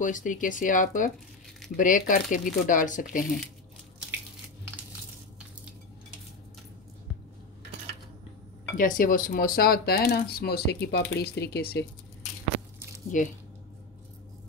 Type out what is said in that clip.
इस तरीके से आप ब्रेक करके भी तो डाल सकते हैं। जैसे वो समोसा होता है ना, समोसे की पापड़ी, इस तरीके से ये।